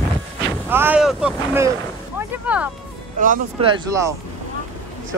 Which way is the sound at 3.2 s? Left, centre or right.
Centre.